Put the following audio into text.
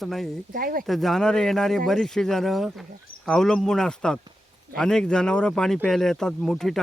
नाही तर जाणारे येणारे बरीचशी जणं अवलंबून असतात. अनेक जनावरं पाणी प्यायला येतात. मोठी.